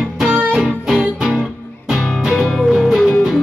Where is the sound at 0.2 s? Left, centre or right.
Centre.